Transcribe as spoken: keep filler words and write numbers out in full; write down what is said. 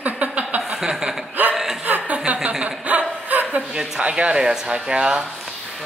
이게 작야래요, 작야.